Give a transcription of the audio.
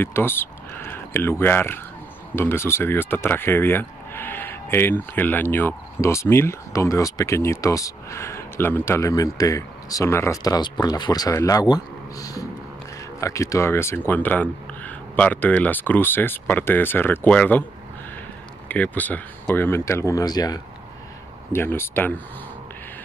El lugar donde sucedió esta tragedia en el año 2000, donde dos pequeñitos lamentablemente son arrastrados por la fuerza del agua. Aquí todavía se encuentran parte de las cruces, parte de ese recuerdo, que pues obviamente algunas ya no están.